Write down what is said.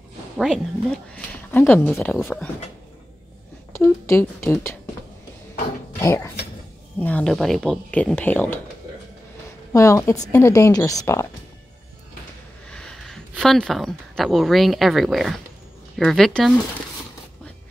Right in the middle. I'm going to move it over. Doot, doot, doot. There. Now nobody will get impaled. Well, it's in a dangerous spot. Fun phone that will ring everywhere. Your victim.